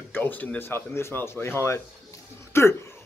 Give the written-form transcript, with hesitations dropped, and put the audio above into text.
Ghost in this house, in this house, you know what? Dude.